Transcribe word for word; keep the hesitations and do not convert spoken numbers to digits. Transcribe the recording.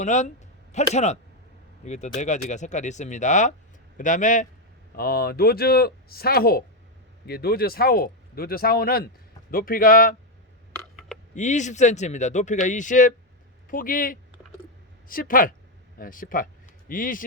는 팔천 원. 이것도 네 가지가 색깔이 있습니다. 그 다음에 어, 노즈 사 호. 이게 노즈 사 호. 노즈 사 호는 높이가 이십 센티미터입니다. 높이가 이십, 폭이 십팔. 네, 십팔. 이십.